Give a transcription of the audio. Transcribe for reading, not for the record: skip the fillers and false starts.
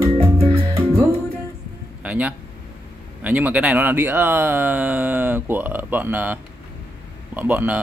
Đấy nhá. Đấy, nhưng mà cái này nó là đĩa của bọn.